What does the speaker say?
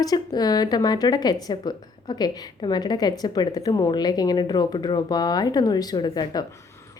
കുറച്ച് ടൊമാറ്റോയുടെ ketchup, okay, ടൊമാറ്റോയുടെ ketchup എടുത്തിട്ട് മുകളിലേക്ക് ഇങ്ങനെ ഡ്രോപ്പ് ഡ്രോപ്പായിട്ടൊന്ന് ഒഴിച്ചു കൊടുക്കുക കേട്ടോ.